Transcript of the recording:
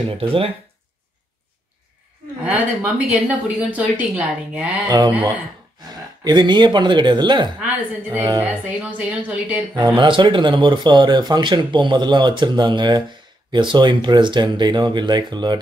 Isn't it? அதாவது மம்மிக்கு என்ன பிடிக்கும்னு சொல்லிட்டீங்களா நீங்க? ஆமா, இது நீயே பண்ணது கிடையாதுல்ல? நான் அதை செஞ்சதே இல்ல. செய்யணும் செய்யணும்னு சொல்லிட்டே இருப்பேன். ஆமா, நான் சொல்லிட்டு இருந்தேன், நம்ம ஒரு ஃபங்க்ஷனுக்கு போகும்போதெல்லாம் வச்சிருந்தாங்க. We are so impressed and we like a lot.